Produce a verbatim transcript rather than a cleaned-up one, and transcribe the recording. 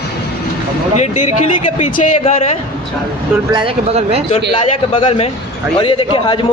ये डिरखिली के पीछे ये घर है, टोल प्लाजा के बगल में, टोल प्लाजा के बगल में। और ये देखिए हाजमो।